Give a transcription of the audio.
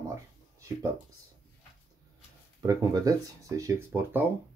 Și Pelox. Precum vedeți, se și exportau.